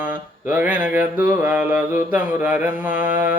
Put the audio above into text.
సొగైన గద్దు వాళ్ళ చూద్దాము రారమ్మ.